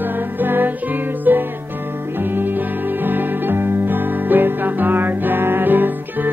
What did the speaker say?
As you sent to me, with a heart that is true.